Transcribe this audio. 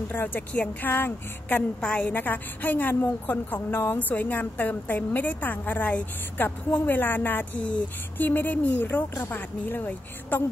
เราจะเคียงข้างกันไปนะคะ ให้งานมงคลของน้องสวยงามเติมเต็มไม่ได้ต่างอะไรกับห่วงเวลานาทีที่ไม่ได้มีโรคระบาดนี้เลยต้อง